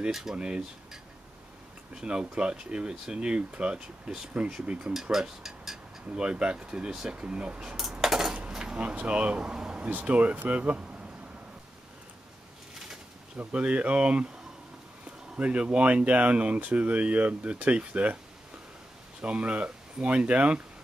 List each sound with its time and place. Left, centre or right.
0.1 s speech: centre
2.0 s speech: centre
5.1 s speech: centre
6.0 s speech: centre
7.7 s dishes: centre
8.4 s a sound: centre
9.8 s speech: right
13.4 s speech: right
19.2 s speech: centre